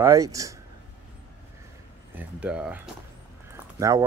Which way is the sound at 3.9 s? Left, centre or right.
Centre.